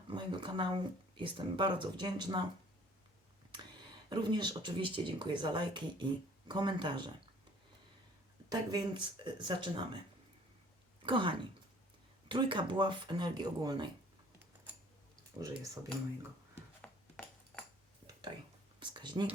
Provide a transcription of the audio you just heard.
Mojego kanału. Jestem bardzo wdzięczna. Również oczywiście dziękuję za lajki i komentarze. Tak więc zaczynamy. Kochani, trójka buław w energii ogólnej. Użyję sobie mojego tutaj wskaźnika.